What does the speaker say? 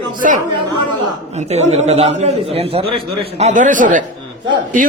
Sir ಅಂತ ಹೇಳಿದ್ರೆ ಏನ್ ಸರ್? ಹಾ, ದೊರೇಶ್ ಅವರೇ. ಈ.